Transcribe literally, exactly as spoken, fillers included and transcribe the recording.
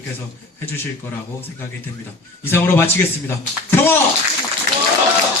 께서 해주실 거라고 생각이 됩니다. 이상으로 마치겠습니다. 평화!